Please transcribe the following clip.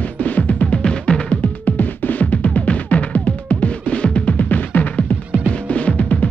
(no speech)